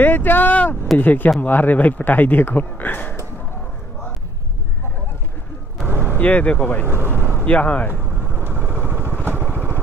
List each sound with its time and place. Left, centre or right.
0.0 s speech: left
5.9 s a sound: right
6.1 s speech: left
6.9 s vehicle: right
7.4 s speech: left
7.9 s vehicle: right